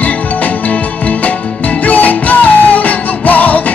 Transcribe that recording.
You go in the walls.